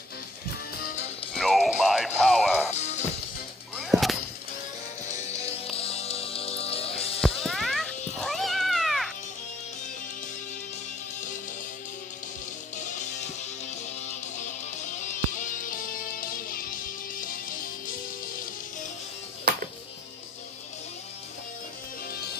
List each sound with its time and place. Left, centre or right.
1.3 s music: centre
2.7 s music: left
3.7 s whip: centre
5.0 s music: left
7.2 s music: centre
8.2 s cat: centre
15.0 s music: left